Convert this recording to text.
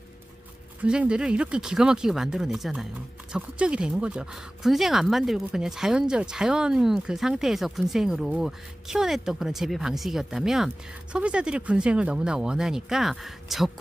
군생들을 이렇게 기가 막히게 만들어내잖아요. 적극적이 되는 거죠. 군생 안 만들고 그냥 자연 그 상태에서 군생으로 키워냈던 그런 재배 방식이었다면 소비자들이 군생을 너무나 원하니까.